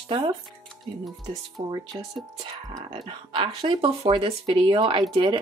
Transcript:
Stuff. Let me move this forward just a tad. Actually, before this video, I did